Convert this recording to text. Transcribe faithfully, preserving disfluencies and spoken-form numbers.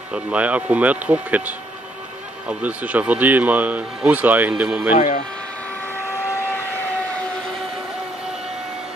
Da hat mein Akku mehr Druck gehabt. Aber das ist ja für die immer ausreichend im Moment. Ah, ja.